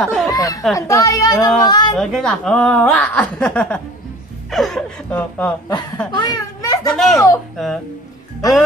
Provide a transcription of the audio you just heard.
Ang daya naman! Okay na. Oh, ah. Oh. Uy, best Dali. ako!